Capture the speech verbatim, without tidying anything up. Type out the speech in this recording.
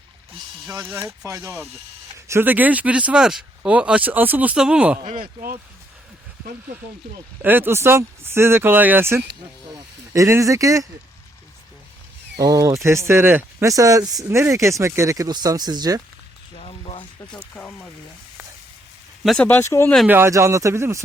İstişarede hep fayda vardır. Şurada genç birisi var. O as- asıl usta bu mu? Evet, o kalite kontrol. Evet ustam, size de kolay gelsin. Elinizdeki? Oo, testere. Mesela s- nereye kesmek gerekir ustam sizce? Şu an bu ağaçta çok kalmadı ya. Mesela başka olmayan bir ağacı anlatabilir misin?